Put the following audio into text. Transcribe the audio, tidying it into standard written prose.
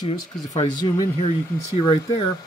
Because if I zoom in here, you can see right there.